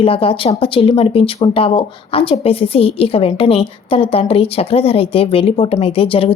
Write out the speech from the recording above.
ఇలాగా చంప చెల్లుమనిపించుకుంటావో అని చెప్పేసి ఇక వెంటనే తన తండ్రి చక్రధర్ అయితే వెళ్ళిపోవటం అయితే జరుగుతుంది.